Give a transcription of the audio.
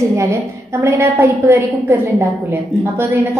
കഴിഞ്ഞാല് നമ്മളിങ്ങനെ പരിപ്പ് കറി കുക്കറിൽ ഉണ്ടാക്കൂലേ, അപ്പൊ അതിങ്ങനെ.